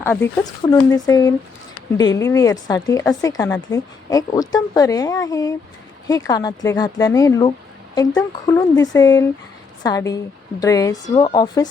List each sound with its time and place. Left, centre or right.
0.0 s speech: centre